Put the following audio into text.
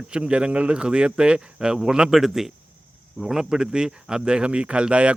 ജനങ്ങളുടെ ഹൃദയത്തെ വ്രണപ്പെടുത്തി അദ്ദേഹം ഈ കൽദായ.